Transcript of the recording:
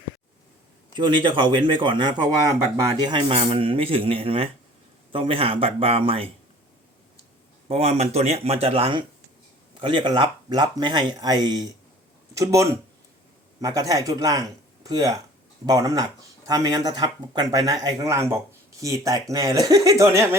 ช่วงนี้จะขอเว้นไปก่อนนะ เพราะว่า busbar ที่ให้มามันไม่ถึงเนี่ยเห็นไหม ต้องไปหา busbar ใหม่ เพราะว่ามันตัวเนี้ยมันจะล้าง เขาเรียกกันรับไม่ให้ไอ ชุดบน มากระแทกชุดล่างเพื่อเบาน้ำหนัก ถ้าไม่งั้นถ้าทับกันไปนะไอ้ข้างล่างบอกขี้แตกแน่เลย ตัวเนี้ยไม่